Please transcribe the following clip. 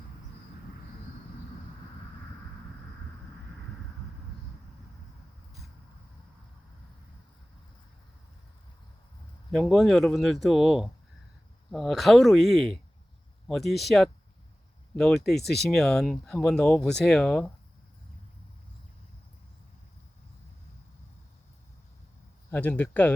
연구원 여러분들도 가을오이 어디 씨앗 넣을 때 있으시면 한번 넣어 보세요. 아주 늦가을.